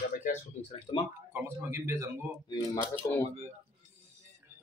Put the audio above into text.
Bai khe shooting swnai tongma. Kormo sama game bejango. Marka tongo.